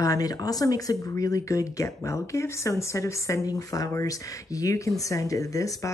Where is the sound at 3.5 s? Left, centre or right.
Left.